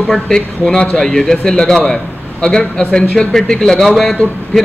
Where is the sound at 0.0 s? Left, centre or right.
Centre.